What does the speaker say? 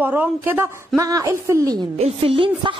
دوران كده مع الفلين. الفلين صح.